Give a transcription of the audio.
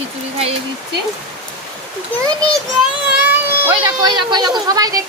খিচুড়ি খাইয়ে দিচ্ছি। ওই দেখো, ওই দেখো, ওই দেখো, সবাই।